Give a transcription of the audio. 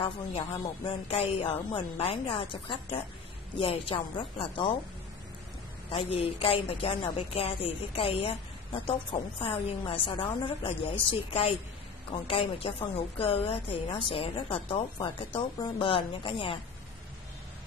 Phân vào hoai mục nên cây ở mình bán ra cho khách á, về trồng rất là tốt. Tại vì cây mà cho NPK thì cái cây á, nó tốt phỏng phao nhưng mà sau đó nó rất là dễ suy cây. Còn cây mà cho phân hữu cơ á, thì nó sẽ rất là tốt và cái tốt nó bền nha cả nhà.